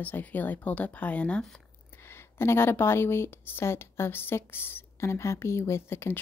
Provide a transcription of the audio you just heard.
I feel I pulled up high enough. Then I got a body weight set of 6, and I'm happy with the